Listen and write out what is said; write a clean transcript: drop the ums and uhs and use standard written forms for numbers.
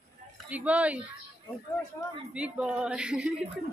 Big boy! Big boy!